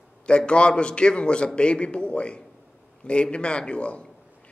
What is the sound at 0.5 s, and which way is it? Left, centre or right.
A man's voice, left.